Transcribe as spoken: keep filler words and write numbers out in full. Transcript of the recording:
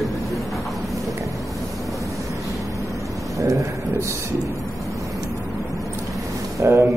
Okay. Uh, let's see. Um,